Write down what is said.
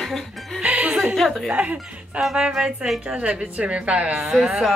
C'est Catherine. Ça fait 25 ans, j'habite chez mes parents. C'est ça.